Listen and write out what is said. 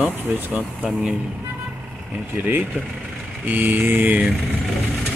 Campos, esse canto tá à minha direita. E.